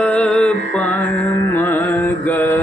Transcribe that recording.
प म ग.